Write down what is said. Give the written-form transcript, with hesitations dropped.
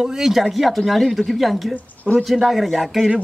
Enchara ki yatonyarire ebinto ki biangire, oroche endagera yakeire.